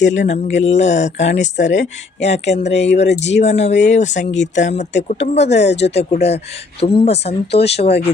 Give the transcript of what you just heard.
ನಮಗೆಲ್ಲ ಕಾಣಿಸ್ತಾರೆ. ಯಾಕೆಂದರೆ ಇವರ ಜೀವನವೇ ಸಂಗೀತ ಮತ್ತು ಕುಟುಂಬದ ಜೊತೆ ಕೂಡ ತುಂಬ ಸಂತೋಷವಾಗಿ.